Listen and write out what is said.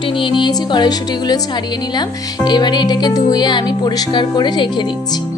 নিয়ে নিয়েছি, কড়াইশুঁটিগুলো ছাড়িয়ে নিলাম। এবারে এটাকে ধুয়ে আমি পরিষ্কার করে রেখে দিচ্ছি।